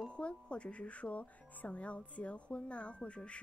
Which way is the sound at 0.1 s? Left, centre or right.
Left.